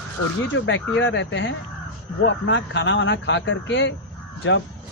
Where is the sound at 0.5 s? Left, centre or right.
Left.